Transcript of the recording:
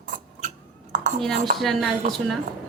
নিরামিষ রান্না আর কিছু না।